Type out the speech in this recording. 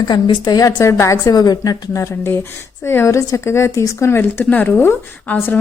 కనిపిస్తాయి. అటు side bags ఏవో పెట్టినట్టున్నారండి. సో ఎవరు చక్కగా తీసుకొని వెళ్తున్నారు అవసరం.